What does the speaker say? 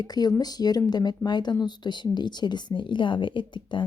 Kıyılmış yarım demet maydanozu da şimdi içerisine ilave ettikten